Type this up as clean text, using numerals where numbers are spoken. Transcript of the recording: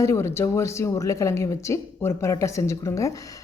மாதிரி ஒரு ஜவ்வரிசியும் உருளைக்கிழங்கையும் வச்சு ஒரு பரோட்டா செஞ்சு கொடுங்க.